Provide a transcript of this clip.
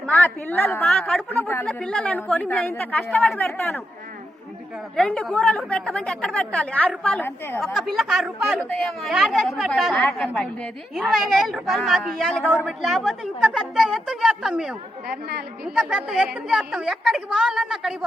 మా పిల్లలు, మా కడుపున పుట్టిన పిల్లలు అనుకొని మేము ఇంత కష్టపడి పెడతాను. రెండు కూరలు పెట్టమంటే ఎక్కడ పెట్టాలి? 6 రూపాయలు ఒక్క పిల్లకి 6 రూపాయలు ఏడ తెచ్చి పెట్టాలి? 20,000 రూపాయలు మాకు ఇవ్వాలి గవర్నమెంట్. లేకపోతే ఇంకా పెద్ద ఎత్తున చేస్తాం మేము, ఇంకా పెద్ద ఎత్తున చేస్తాం. ఎక్కడికి పోవాలన్నా అక్కడికి.